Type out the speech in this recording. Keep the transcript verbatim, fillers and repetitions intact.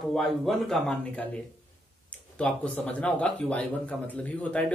Y one का मान निकालिए। तो आपको समझना होगा कि वाई वन का मतलब ही होता है।